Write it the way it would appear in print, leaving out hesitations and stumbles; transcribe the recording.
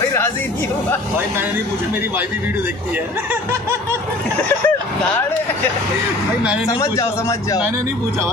राजी नहीं हुआ। भाई मैंने नहीं पूछा, मेरी वाइफ भी वीडियो देखती है। भाई मैंने समझ जाओ, समझ जाओ। मैंने नहीं पूछा।